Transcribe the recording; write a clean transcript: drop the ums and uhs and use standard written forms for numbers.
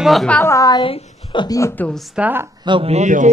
Vou falar, hein? Beatles, tá? Não, Beatles.